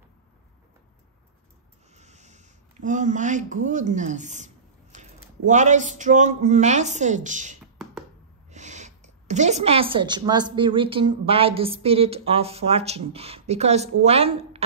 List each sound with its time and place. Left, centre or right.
2.0 s a woman's voice: centre